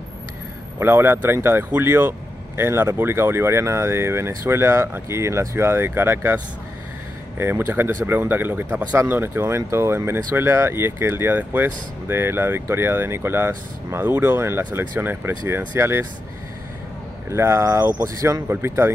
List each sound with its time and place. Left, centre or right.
0.7 s speech: right
17.3 s speech: right